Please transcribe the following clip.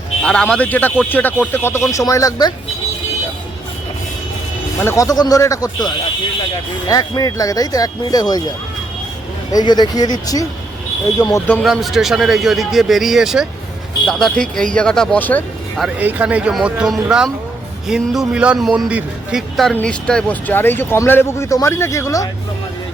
আর আমাদের যেটা করছো, এটা করতে কতক্ষণ সময় লাগবে? মানে কতক্ষণ ধরে এটা করতে হয়? 1 মিনিট লাগে, তাই তো? 1 মিনিটে হয়ে যায়। এই যে দেখিয়ে দিচ্ছি, এই যে মধ্যমগ্রাম স্টেশনের এই যে ওদিক দিয়ে বেরিয়ে এসে দাদা ঠিক এই জায়গাটা বসে। আর এইখানে এই যে মধ্যমগ্রাম হিন্দু মিলন মন্দির, ঠিক তার নিচটায় বসছে। আর এই যে কমলা লেবু কি তোমারই নাকি এগুলো?